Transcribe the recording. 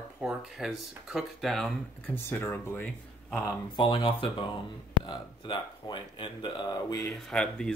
Pork has cooked down considerably, falling off the bone to that point, and we've had these.